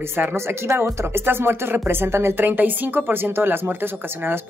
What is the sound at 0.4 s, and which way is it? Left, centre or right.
Speech, right.